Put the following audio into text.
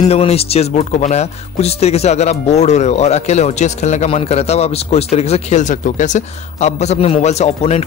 इन लोगों ने इस चेस बोर्ड को बनाया कुछ इस तरीके से। अगर आप बोर्ड हो रहे हो और अकेले हो, चेस खेलने का मन कर रहा है, तब आप इसको इस तरीके से खेल सकते हो। कैसे? आप बस अपने मोबाइल से ओपोनेंट